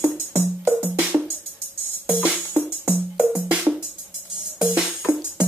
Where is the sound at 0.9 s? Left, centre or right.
Right.